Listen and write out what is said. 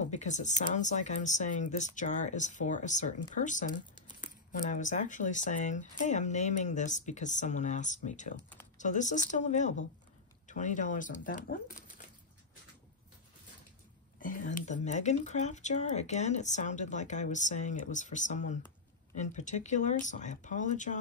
Because it sounds like I'm saying this jar is for a certain person when I was actually saying, hey, I'm naming this because someone asked me to. So this is still available. $20 on that one. And the Meghan Craft jar, again, it sounded like I was saying it was for someone in particular, so I apologize.